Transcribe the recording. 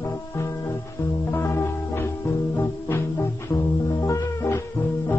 (no speech)